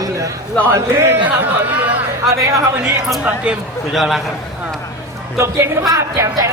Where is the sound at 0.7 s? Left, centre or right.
Right.